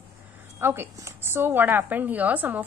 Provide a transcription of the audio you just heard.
Okay, so what happened here, some of